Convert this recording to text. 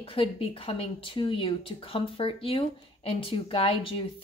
Could be coming to you to comfort you and to guide you.